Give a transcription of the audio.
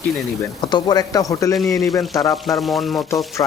কিনে নেবেন। অতঃপর একটা হোটেলে নিয়ে নেবেন, তারা আপনার মন মতো।